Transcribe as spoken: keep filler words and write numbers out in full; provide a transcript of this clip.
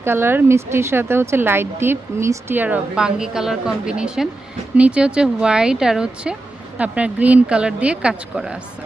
Colour মিষ্টির সাথে হচ্ছে লাইট ডিপ মিষ্টি আর বাঙ্গি কালার কম্বিনেশন। নিচে হচ্ছে হোয়াইট আর হচ্ছে আপনার গ্রিন কালার দিয়ে কাজ করা আছে।